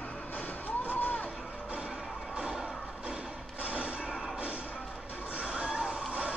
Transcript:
Hold on!